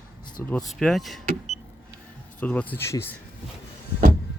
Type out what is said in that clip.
125, 126.